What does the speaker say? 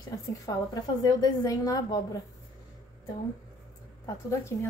Assim que fala, pra fazer o desenho na abóbora. Então, tá tudo aqui.